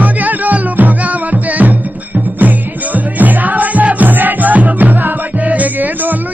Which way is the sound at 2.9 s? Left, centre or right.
Right.